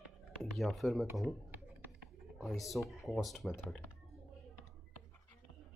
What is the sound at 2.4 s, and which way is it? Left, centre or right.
Speech, centre.